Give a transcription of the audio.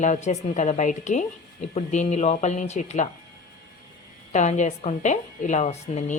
ఇలా వచ్చేసింది కదా బయటికి. ఇప్పుడు దీన్ని లోపల నుంచి ఇట్లా టర్న్ చేసుకుంటే ఇలా వస్తుంది.